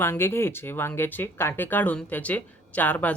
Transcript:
वांगे घ्यायचे, वांग्याचे काटे काढून त्याचे चार बाजू.